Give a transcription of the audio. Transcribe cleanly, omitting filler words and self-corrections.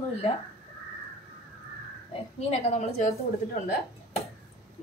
ഒന്നുമില്ല. മീനൊക്കെ നമ്മൾ ചേർത്ത് കൊടുത്തിട്ടുണ്ട്.